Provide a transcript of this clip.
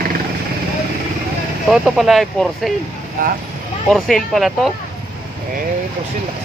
So ito pala ay for sale. Ha? For sale pala to. Eh, for sale.